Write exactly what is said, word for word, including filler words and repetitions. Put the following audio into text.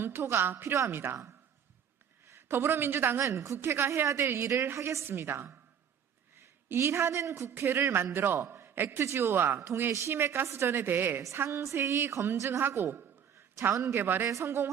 검토가 필요합니다. 더불어민주당은 국회가 해야 될 일을 하겠습니다. 일하는 국회를 만들어 액트지오와 동해 심해가스전에 대해 상세히 검증하고 자원개발에 성공.